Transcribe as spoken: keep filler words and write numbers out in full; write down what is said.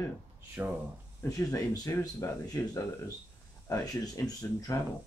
Sure. And she's not even serious about this. She just does it as, uh, she's just interested in travel.